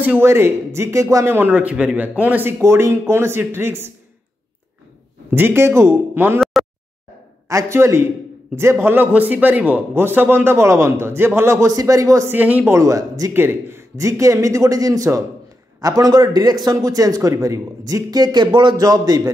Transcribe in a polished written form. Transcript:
ୱେରେ ଜିକେକୁ ଆମେ ମନେ ରଖିପାରିବା। କୌଣସି କୋଡ଼ିଂ, କୌଣସି ଟ୍ରିକ୍ସ ଜିକେକୁ ମନେ। ଆକ୍ଚୁଆଲି ଯେ ଭଲ ଘୋଷି ପାରିବ, ଘୋଷବନ୍ତ ବଳବନ୍ତ, ଯେ ଭଲ ଘୋଷି ପାରିବ ସିଏ ହିଁ ବଳୁଆ ଜିକେରେ। ଜିକେ ଏମିତି ଗୋଟେ ଜିନିଷ, ଆପଣଙ୍କର ଡିରେକ୍ସନକୁ ଚେଞ୍ଜ କରିପାରିବ। ଜିକେ କେବଳ ଜବ୍ ଦେଇପାରିବ।